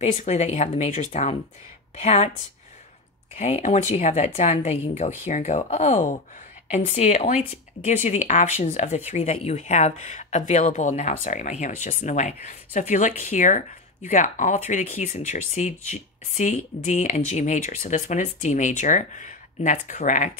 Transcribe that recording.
basically that you have the majors down pat. Okay, and once you have that done, then you can go here and go, oh, and see, it only gives you the options of the three that you have available now. Sorry, my hand was just in the way. So if you look here, you got all three of the key signatures, C, G, C, D, and G major. So this one is D major, and that's correct.